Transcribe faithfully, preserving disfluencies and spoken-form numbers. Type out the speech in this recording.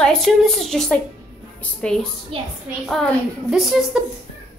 I assume this is just like space. Yes, space. Um, this is the.